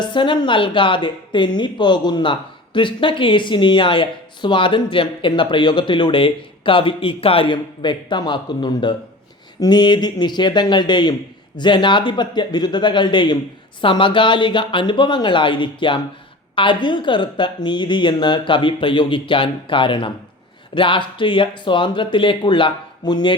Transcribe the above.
ദർശനം നൽകാതെ തെന്നിപ്പോകുന്ന കൃഷ്ണകേശിനിയായ സ്വാതന്ത്ര്യം എന്ന പ്രയോഗത്തിലൂടെ കവി ഇക്കാര്യം വ്യക്തമാക്കുന്നുണ്ട്. നീതി നിഷേധങ്ങളുടെയും ജനാധിപത്യ വിരുദ്ധതകളുടെയും സമകാലിക അനുഭവങ്ങളായിരിക്കാം അരുകറുത്ത നീതി എന്ന് കവി പ്രയോഗിക്കാൻ കാരണം. രാഷ്ട്രീയ സ്വാതന്ത്ര്യത്തിലേക്കുള്ള മുന്നേറ്റ.